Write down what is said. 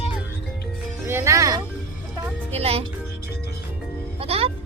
Yan na. Patat. Kila eh. Patat?